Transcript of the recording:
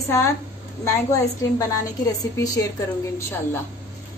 साथ mango ice cream बनाने की रेसिपी शेयर करूंगी इंशाल्लाह।